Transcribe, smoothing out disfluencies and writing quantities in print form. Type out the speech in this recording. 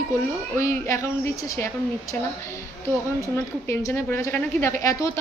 করলো, ওই অ্যাকাউন্ট দিচ্ছে, সে অ্যাকাউন্ট নিচ্ছে না। তো এখন সোমনাথ খুব টেনশনে পড়ে গেছে, কেন কি দেখো এত।